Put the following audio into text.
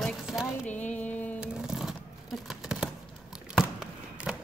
Exciting.